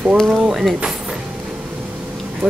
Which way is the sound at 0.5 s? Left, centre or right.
Centre.